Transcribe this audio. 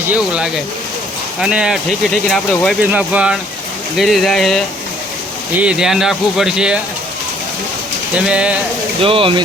એવું લાગે. અને ઠેકી ઠેકીને આપણે ઓફિસમાં પણ ગરી જાય છે, એ ધ્યાન રાખવું પડશે. તમે જોવો.